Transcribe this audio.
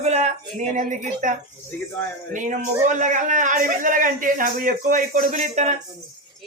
నేనెందుకు ఇస్తా? నేను మొగోళ్ళ కన్నా ఆడి పిల్లల కంటే నాకు ఎక్కువ కొడుకులు ఇస్తానా?